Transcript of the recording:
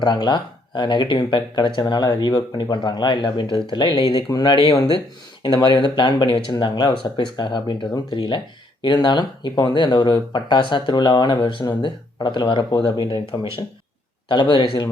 பண்ணுறாங்களா, negative impact கிடச்சதுனால அதை rework பண்ணி பண்ணுறாங்களா இல்லை அப்படின்றது தெரியல. இல்லை இதுக்கு முன்னாடியே வந்து இந்த மாதிரி வந்து பிளான் பண்ணி வச்சுருந்தாங்களா ஒரு சர்ப்ரைஸ்க்காக அப்படின்றதும் தெரியல. இருந்தாலும் இப்போ வந்து அந்த ஒரு பட்டாசா திருவிழாவான வெர்ஷன் வந்து படத்தில் வரப்போகுது அப்படின்ற இன்ஃபர்மேஷன் தளபதி ரசிகர்கள்.